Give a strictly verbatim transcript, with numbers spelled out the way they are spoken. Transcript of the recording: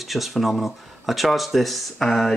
Just phenomenal. I charged this uh,